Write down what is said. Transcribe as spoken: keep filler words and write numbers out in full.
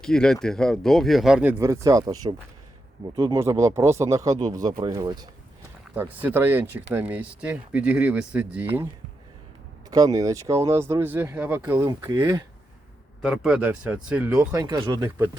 Такі, гляньте, гар- довгі гарні дверцята, щоб, бо тут можна було просто на ходу запригувати. Так, сітроєнчик на місці, підігріви сидінь. Тканиночка у нас, друзі, ева килимки. Торпеда вся цільохонька, жодних питань.